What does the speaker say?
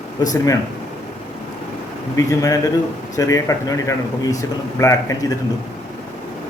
ഒരു സിനിമയാണ്. ബിജു മേനോന്റെ ഒരു ചെറിയ കട്ടിന് വേണ്ടിയിട്ടാണ്. ഇപ്പോൾ മീശയൊക്കെ ഒന്ന് ബ്ലാക്ക് ആൻഡ് ചെയ്തിട്ടുണ്ട്.